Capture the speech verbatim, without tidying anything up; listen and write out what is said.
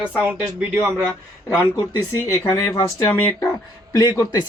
Sound test video আমরা run করতেছি। এখানে ফার্স্টে আমি একটা প্লে করতেছি।